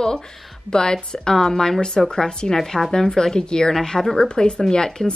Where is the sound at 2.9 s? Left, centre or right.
Centre.